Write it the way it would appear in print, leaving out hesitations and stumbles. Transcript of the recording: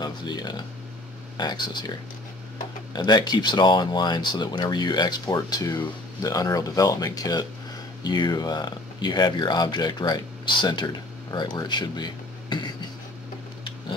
Of the axis here. And that keeps it all in line so that whenever you export to the Unreal Development Kit, you have your object right centered, right where it should be.